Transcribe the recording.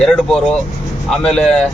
2 bore, ಆಮೇಲೆ.